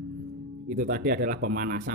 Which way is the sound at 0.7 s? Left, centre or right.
Right.